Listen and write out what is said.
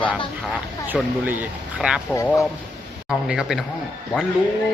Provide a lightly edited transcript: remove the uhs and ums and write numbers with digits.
บางพระชลบุรีครับผม ห้องนี้ก็เป็นห้อง one room.